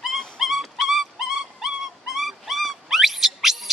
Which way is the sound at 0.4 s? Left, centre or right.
Centre.